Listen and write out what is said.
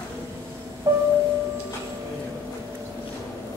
(no speech)